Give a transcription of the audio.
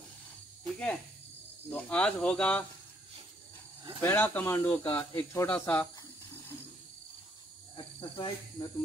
ठीक है, तो आज होगा पैरा कमांडो का एक छोटा सा एक्सरसाइज। मैं तुम।